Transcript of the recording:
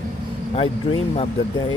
I dream of the day.